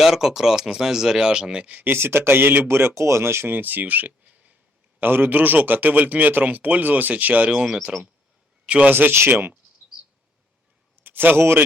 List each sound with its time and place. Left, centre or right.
0.0 s speech: centre
1.7 s a man's voice: right
2.6 s speech: right
3.0 s speech: right
3.5 s speech: right
4.9 s speech: right
7.6 s speech: centre
8.9 s speech: right
10.9 s a sound: right